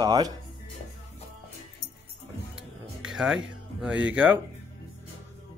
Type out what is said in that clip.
Side. Okay, there you go.